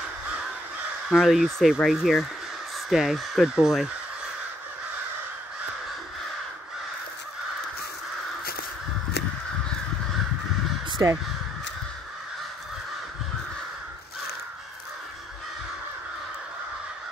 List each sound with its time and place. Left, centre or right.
1.1 s speech: centre
11.0 s speech: right